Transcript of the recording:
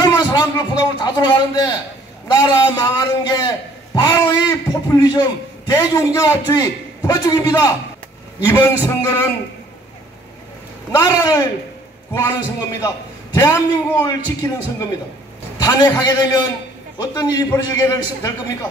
젊은 사람들 부담으로 다 돌아가는데 나라 망하는 게 바로 이 포퓰리즘, 대중경합주의 퍼죽입니다. 이번 선거는 나라를 구하는 선거입니다. 대한민국을 지키는 선거입니다. 탄핵하게 되면 어떤 일이 벌어지게 될 겁니까?